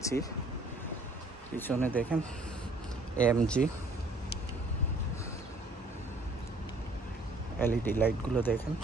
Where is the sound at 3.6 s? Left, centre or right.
Centre.